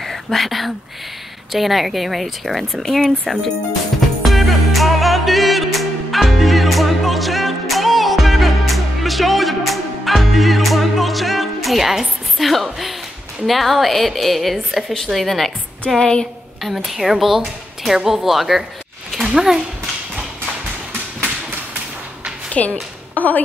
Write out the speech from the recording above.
But Jay and I are getting ready to go run some errands, so I'm just... Baby, all I need one more chance. Oh, baby, let me show you. I need one more chance. Hey guys, so now it is officially the next day. I'm a terrible, terrible vlogger. Come on. Can you, oh,